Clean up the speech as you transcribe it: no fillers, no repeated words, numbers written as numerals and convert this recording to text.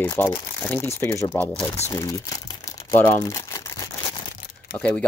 I think these figures are bobbleheads, maybe. But, okay, we